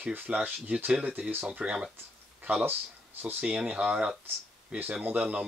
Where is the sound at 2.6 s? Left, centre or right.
Right.